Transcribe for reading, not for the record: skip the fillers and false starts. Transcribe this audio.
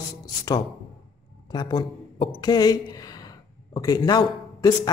Stop. Tap on OK. Okay, now this